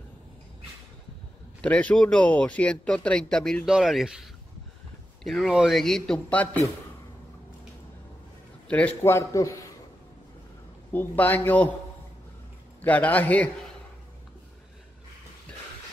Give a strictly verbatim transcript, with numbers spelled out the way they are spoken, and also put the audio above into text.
tres uno, ciento treinta mil dólares. Tiene una bodeguita, un patio, tres cuartos, un baño, garaje.